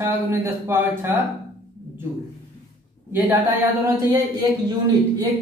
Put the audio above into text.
6 × 10⁶ joule. ये data याद होना चाहिए। एक यूनिट, एक।